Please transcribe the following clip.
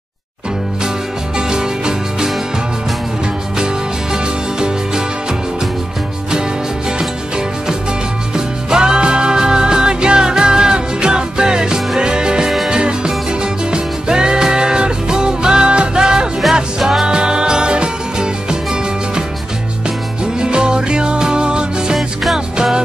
Mañana campestre, perfumada de azar, un gorrión se escapa.